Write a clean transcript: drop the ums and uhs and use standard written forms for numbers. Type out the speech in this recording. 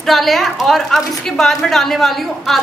डाले हैं और अब इसके बाद मैं डालने वाली हूँ आलू।